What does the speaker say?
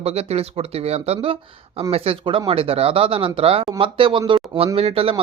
ಬಗ್ಗೆ ತಿಳಿಸ್ಕೊಡ್ತೀವಿ ಅಂತಂದು ಮೆಸೇಜ್ ಕೂಡ ಮಾಡಿದ್ದಾರೆ. ಅದಾದ ನಂತರ ಮತ್ತೆ ಒಂದು ಮಿನಿಟಲ್ಲೇ.